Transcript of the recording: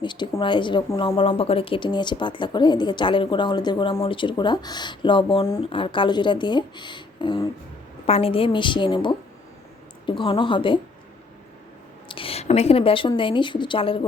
মিষ্টি কুমড়া যেরকম লম্বা লম্বা করে কেটে নিয়েছি পাতলা করে। এদিকে চালের গুঁড়া, হলুদের গুঁড়া, মরিচের গুঁড়া, লবণ আর কালো জিরা দিয়ে পানি দিয়ে মিশিয়ে নেব, একটু ঘন হবে। আমি এখানে বেসন দেইনি, শুধু চালের গুঁড়া।